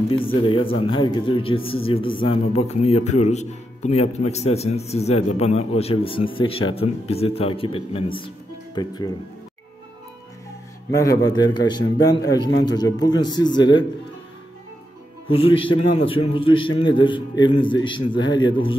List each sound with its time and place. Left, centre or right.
0.2 s speech: left
10.9 s speech: centre
15.3 s speech: left